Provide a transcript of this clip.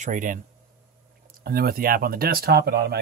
Straight in. And then with the app on the desktop, it automatically